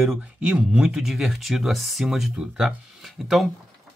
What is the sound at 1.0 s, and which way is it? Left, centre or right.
Speech, centre.